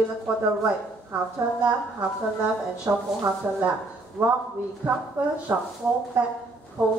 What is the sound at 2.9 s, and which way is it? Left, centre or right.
Speech, right.